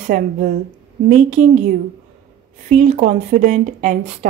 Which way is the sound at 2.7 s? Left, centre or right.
Right.